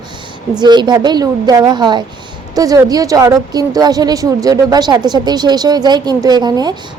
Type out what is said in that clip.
যে এইভাবেই লুট দেওয়া হয়। তো যদিও চড়ক কিন্তু আসলে সূর্য ডোবার সাথে সাথেই শেষ হয়ে যায়, কিন্তু এখানে